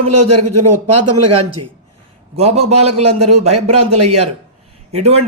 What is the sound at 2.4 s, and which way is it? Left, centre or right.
Speech, right.